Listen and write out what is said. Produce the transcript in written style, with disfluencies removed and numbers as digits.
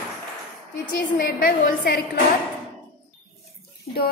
Which is made by old saree cloth. Door.